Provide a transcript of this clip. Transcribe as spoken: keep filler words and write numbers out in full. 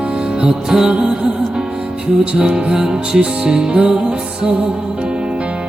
허탈한 표정 감출 순 없어.